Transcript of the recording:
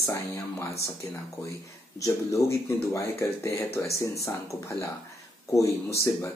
साइयां मार सके ना कोई। जब लोग इतनी दुआएं करते हैं तो ऐसे इंसान को भला कोई मुसीबत।